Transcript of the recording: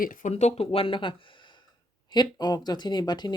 ฝนตกทุกวันนะคะ เห็ดออกจากที่นี่ บัดที่นี่